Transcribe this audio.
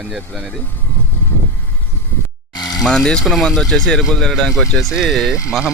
పనిచేస్తుంది అనేది. మనం తీసుకున్న మందు వచ్చేసి ఎరుపులు తిరగడానికి వచ్చేసి మహా.